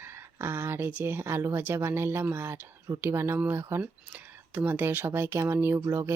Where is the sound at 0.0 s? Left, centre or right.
Right.